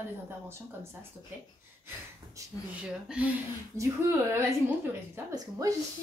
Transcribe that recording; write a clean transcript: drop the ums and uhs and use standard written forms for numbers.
Des interventions comme ça, s'il te plaît. Je te jure. Du coup, vas-y, montre le résultat parce que moi je suis.